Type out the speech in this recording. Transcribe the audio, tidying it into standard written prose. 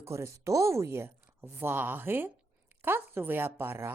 Використовує ваги, касовий апарат.